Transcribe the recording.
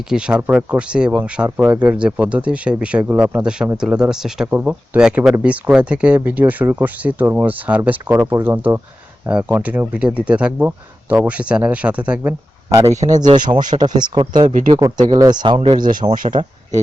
কি সার প্রয়োগ করছি এবং সার প্রয়োগের যে পদ্ধতি সেই বিষয়গুলো আপনাদের সামনে তুলে ধরার চেষ্টা করব। তো একেবারে বীজ ক্রয় থেকে ভিডিও শুরু করছি, তরমুজ হারভেস্ট করা পর্যন্ত কন্টিনিউ ভিডিও দিতে থাকবো। তো অবশ্যই চ্যানেলের সাথে থাকবেন। আর এখানে যে সমস্যাটা ফেস করতে হয় ভিডিও করতে গেলে, সাউন্ডের যে সমস্যাটা, এই।